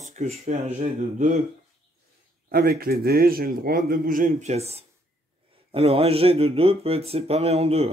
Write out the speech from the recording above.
Lorsque je fais un jet de 2 avec les dés, j'ai le droit de bouger une pièce. Alors un jet de 2 peut être séparé en deux.